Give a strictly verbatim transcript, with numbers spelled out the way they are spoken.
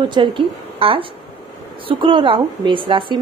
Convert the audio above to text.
गोचर की आज शुक्र और राहु मेष राशि।